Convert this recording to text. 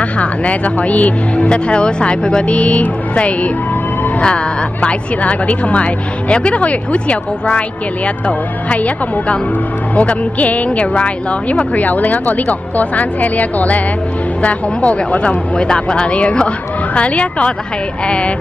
行咧，就可以即係睇到晒佢嗰啲即係擺設啊嗰啲，同埋我記得可以好似有個 ride 嘅呢一度，係一個冇咁驚嘅 ride 咯，因為佢有另一個呢個過山車呢一個咧就係恐怖嘅，我就唔會搭噶啦呢一個。啊，呢一個就係。